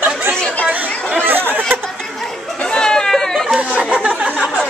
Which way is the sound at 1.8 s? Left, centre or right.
Centre.